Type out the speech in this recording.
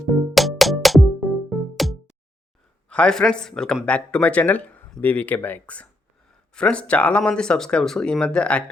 Hi friends, welcome back to my channel BVK bikes. Friends, చాలామంది subscribers ఈ మధ్య.